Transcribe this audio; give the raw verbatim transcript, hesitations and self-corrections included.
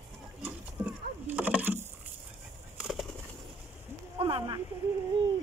Oh mamma.